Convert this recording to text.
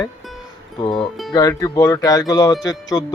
তো গাড়িটির বড় টায়ারগুলো হচ্ছে 14।